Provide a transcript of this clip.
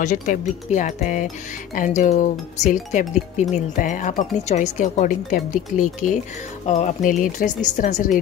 Georgette fabric भी आता है and silk fabric भी मिलता है। आप अपनी चॉइस के अकॉर्डिंग फैब्रिक लेके अपने लिए ड्रेस इस तरह से।